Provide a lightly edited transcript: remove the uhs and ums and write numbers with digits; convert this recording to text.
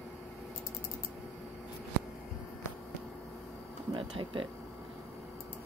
I'm going to type it.